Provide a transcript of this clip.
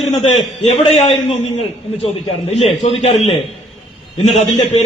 എവിടെയായിരുന്നു നിങ്ങൾ എന്ന് ചോദിക്കാറുണ്ട്, ഇല്ലേ? ചോദിക്കാറില്ലേ? എന്നിട്ട് അതിന്റെ പേര്.